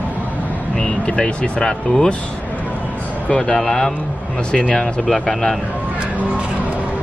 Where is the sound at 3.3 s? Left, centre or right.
Centre.